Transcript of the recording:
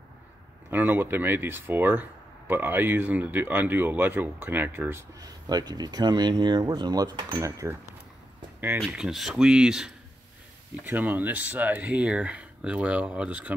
I don't know what they made these for, but I use them to undo electrical connectors. Like if you come in here, where's an electrical connector? And you can squeeze, you come on this side here as well. I'll just come.